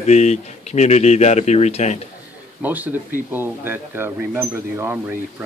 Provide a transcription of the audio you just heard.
The community that it be retained. Most of the people that remember the Armory from